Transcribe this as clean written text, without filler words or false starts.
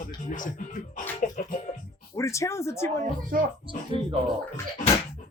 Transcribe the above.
우리 최연소 팀원이. 저택이다.